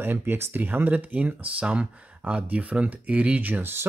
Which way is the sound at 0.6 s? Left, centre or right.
Right.